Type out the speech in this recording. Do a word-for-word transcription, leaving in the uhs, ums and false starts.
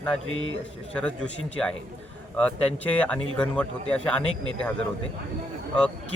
जी श- शरद जोशींची आहे, अ, त्यांचे अनिल घनवट होते, असे अनेक नेते हजर होते. अ,